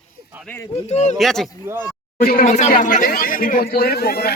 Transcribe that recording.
ঠিক আছে। হচ্ছে আমাদের 2 বছরের প্রোগ্রাম।